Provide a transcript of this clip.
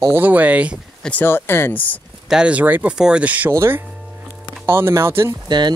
All the way until it ends. That is right before the shoulder on the mountain. Then